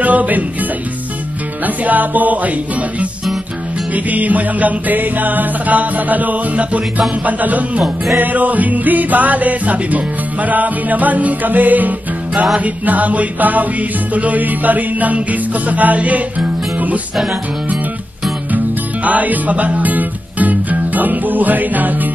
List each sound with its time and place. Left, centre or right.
0.0 s music: right
1.9 s music: right
7.8 s music: centre
8.2 s music: right
19.0 s music: right